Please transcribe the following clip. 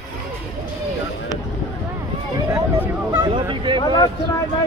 Love you, Good luck tonight, mate.